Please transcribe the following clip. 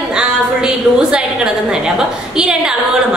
Fully ലൂസായിട്ട് കിടക്കുന്നതല്ലേ. അപ്പോൾ ഈ രണ്ട് അളവുകൾ.